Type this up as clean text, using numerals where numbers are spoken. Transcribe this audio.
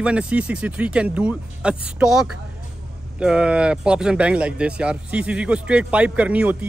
Even a C63 can do a stock pops and bang like this यार। C63 को straight pipe करनी होती।